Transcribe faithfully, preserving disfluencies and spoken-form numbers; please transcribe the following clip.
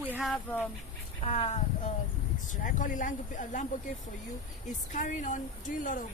We have, um, uh, um, should I call it Lamborghini for you? It's carrying on, doing a lot of.